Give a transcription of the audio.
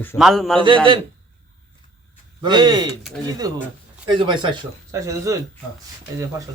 মাল মাল। দেন দেন। দেন কি দেখুন। এই যে ভাই 400। 400 দিছুন? হ্যাঁ। এই যে 500।